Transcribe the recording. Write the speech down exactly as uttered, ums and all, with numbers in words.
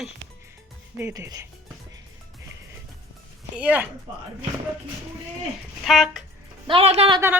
দে দে দে। ইয়া। থাক, দাঁড়া দাঁড়া দাঁড়া।